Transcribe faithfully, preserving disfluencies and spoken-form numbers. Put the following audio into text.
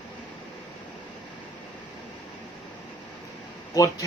กด